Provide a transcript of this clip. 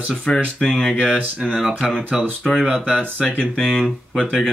That's the first thing, I guess, and then I'll kind of tell the story about that. Second thing, what they're going